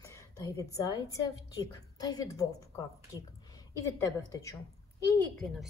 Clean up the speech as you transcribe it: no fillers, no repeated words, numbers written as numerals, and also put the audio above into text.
Та й від зайця втік, та й від вовка втік, і від тебе втечу. І кинувся.